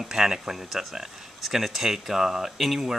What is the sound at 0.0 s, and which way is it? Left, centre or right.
Speech, centre.